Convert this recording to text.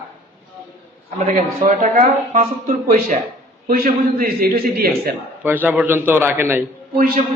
আমরা দেখেন 6 টাকা 75 পয়সা, পয়সা পর্যন্ত দিয়েছে। এটা হচ্ছে ডিএক্সএন। পয়সা পর্যন্ত রাখে নাই। পয়সা।